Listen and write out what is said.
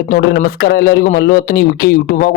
ನೋಡ್ರಿ. ನಮಸ್ಕಾರ ಎಲ್ಲರಿಗೂ, ಮಲ್ಲು ಅಥಣಿ UK YouTube ಹಾಗೂ.